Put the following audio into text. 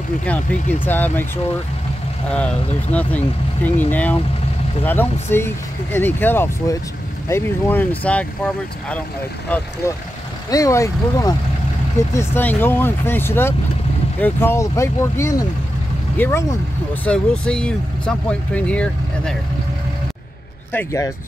And kind of peek inside, make sure there's nothing hanging down, because I don't see any cutoff switch. Maybe there's one in the side compartments. I don't know. I'll have to look. Anyway, we're gonna get this thing going, finish it up, go call the paperwork in and get rolling. So we'll see you at some point between here and there. Hey guys,